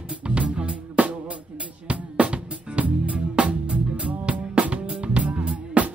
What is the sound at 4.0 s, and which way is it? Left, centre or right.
Music, right.